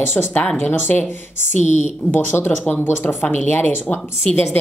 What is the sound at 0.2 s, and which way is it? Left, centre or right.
A woman's voice, left.